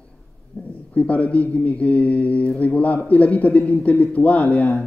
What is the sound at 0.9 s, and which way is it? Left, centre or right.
A man's voice, left.